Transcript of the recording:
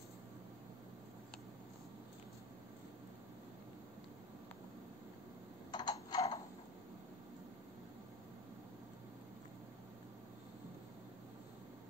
(no speech)